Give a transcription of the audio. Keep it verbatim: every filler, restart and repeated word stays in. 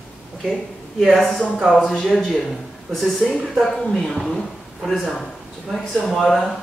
Ok? E essas são causas de Ajirna. Você sempre está comendo, por exemplo, suponha que você mora